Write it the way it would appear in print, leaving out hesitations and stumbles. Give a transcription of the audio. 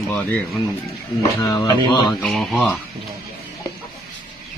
บ่เด้ มันหาว่าพอก็บ่พอ